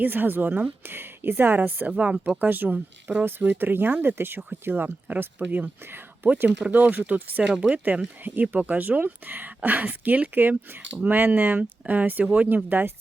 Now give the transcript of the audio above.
І з газоном. І зараз вам покажу про свої троянди, те, що хотіла, розповім. Потім продовжу тут все робити і покажу, скільки в мене сьогодні вдасться.